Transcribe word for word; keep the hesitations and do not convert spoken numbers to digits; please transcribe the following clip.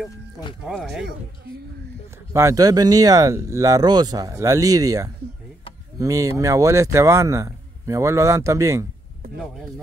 Con todos ellos. Va, entonces venía la Rosa, la Lidia, mi, mi abuela Estebana, mi abuelo Adán también. No, él no.